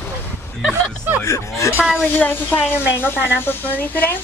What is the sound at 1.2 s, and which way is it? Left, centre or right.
Speech, left.